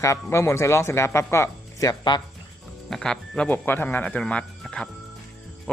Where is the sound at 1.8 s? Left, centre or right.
Left.